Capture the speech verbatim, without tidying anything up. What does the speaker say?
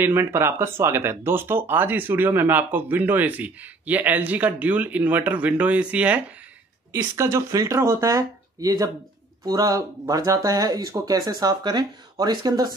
पर आपका स्वागत है। दोस्तों आज इस वीडियो में मैं आपको विंडो एसी, ये एलजी का dual inverter window AC है, इसका जो फिल्टर होता है ये जब पूरा भर जाता है इसको कैसे साफ करें और इसके अंदर।